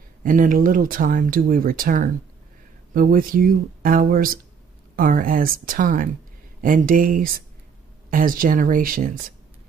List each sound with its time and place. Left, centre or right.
0.2 s speech: right